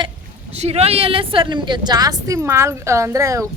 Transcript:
ಶಿರೋಹಿಯಲ್ಲೇ sir ನಿಮಗೆ ಜಾಸ್ತಿ mall ಅಂದರೆ.